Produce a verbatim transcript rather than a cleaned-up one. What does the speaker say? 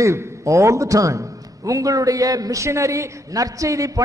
All the time. உங்களுடைய missionary நற்செய்தி.